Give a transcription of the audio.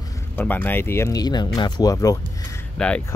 Còn bản này thì em nghĩ là cũng là phù hợp rồi. Đấy.